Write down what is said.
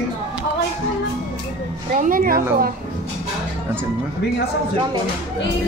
Okay. Ramen Hello. ako ah. Ansin mo? Ramen.